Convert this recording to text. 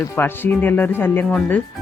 പക്ഷീന്റെ എല്ലാം ഒരു ശല്യം കൊണ്ട്.